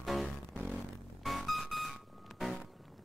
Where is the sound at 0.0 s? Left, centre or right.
Centre.